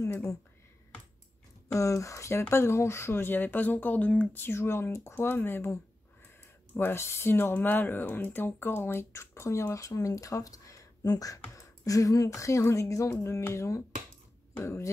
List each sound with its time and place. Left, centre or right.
0.0 s speech: left
1.7 s speech: left
6.8 s speech: left